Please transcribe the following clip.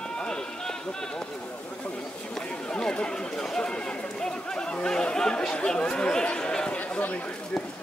No, but.